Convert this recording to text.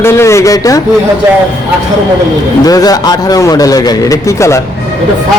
মডেলের এই গাড়িটা? 2018 মডেলের গাড়ি। 2018 মডেলের গাড়ি। এটা কি কালার? এটা।